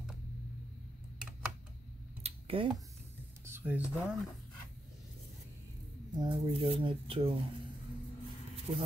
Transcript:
Okay, so it's done. Now we just need to put